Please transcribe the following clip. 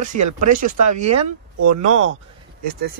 Si el precio está bien o no.